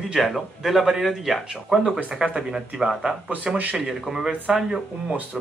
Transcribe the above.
Di gelo della barriera di ghiaccio. Quando questa carta viene attivata, possiamo scegliere come bersaglio un mostro.